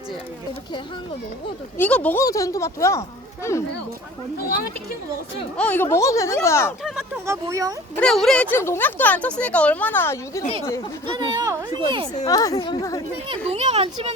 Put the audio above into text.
이렇게 하는 거 먹어도 돼. 이거 먹어도 되는 토마토야. 어, 이거 먹어도 되는 거야. 토마토인가 모형? 그래, 우리 지금 농약도 안 쳤으니까 얼마나 유기농이지. 있잖아요, 선생님. 선생님, 농약 안 치면.